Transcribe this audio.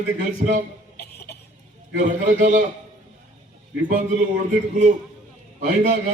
గెలిచినాం. ఇక రకరకాల ఇబ్బందులు, ఒడిదుడుకులు అయినా.